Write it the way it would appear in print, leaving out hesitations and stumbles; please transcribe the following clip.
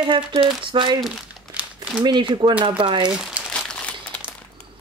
Hefte, zwei Minifiguren dabei.